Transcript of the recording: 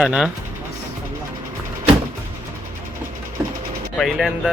ना. पहिल्यांदा.